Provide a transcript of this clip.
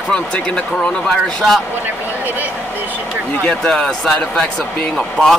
From taking the coronavirus shot? Whenever you hit it, this shit turns on. You get the side effects of being a boss.